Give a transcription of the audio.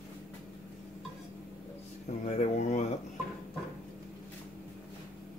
Just gonna let it warm up.